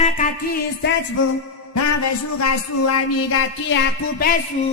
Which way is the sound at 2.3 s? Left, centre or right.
Left.